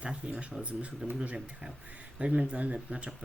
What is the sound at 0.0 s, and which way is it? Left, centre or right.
Speech, right.